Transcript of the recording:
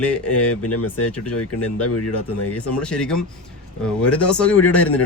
പിന്നെ മെസ്സേജ് അയച്ചിട്ട് ചോദിക്കേണ്ടത് എന്താ വീഡിയോ ഇടാത്തത്. ഗൈസ്, നമ്മൾ ശരിക്കും ഒരു ദിവസമൊക്കെ വീഡിയോ ഇടായിരുന്നിട്ടുണ്ട്.